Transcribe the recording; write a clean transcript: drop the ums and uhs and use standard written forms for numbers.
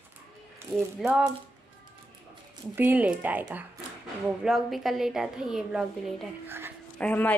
ये व्लॉग भी लेट आएगा, वो व्लॉग भी कल लेट आया था, ये व्लॉग भी लेट आएगा। और हमारे।